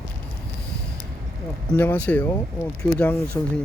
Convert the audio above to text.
안녕하세요. 교장 선생님.